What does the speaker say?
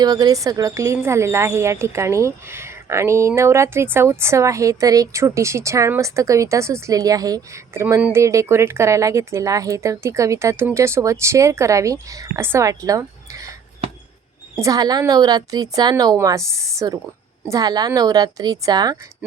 वगैरे सगळं क्लीन झालेलं आहे या ठिकाणी. आणि नवरात्रीचा उत्सव आहे, तर एक छोटीशी छान मस्त कविता सुचलेली आहे. तर मंदिर डेकोरेट करायला घेतलेलं आहे, तर ती कविता तुमच्यासोबत शेअर करावी असं वाटलं. झाला नवरात्रीचा नवमास सुरू, झाला नवरात्रीचा.